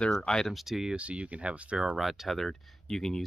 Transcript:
Items to you, so you can have a ferro rod tethered. You can use